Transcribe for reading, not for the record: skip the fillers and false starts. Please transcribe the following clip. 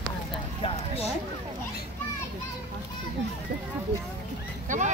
Come on.